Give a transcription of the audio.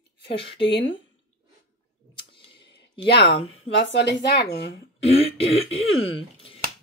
Verstehen. Ja, was soll ich sagen?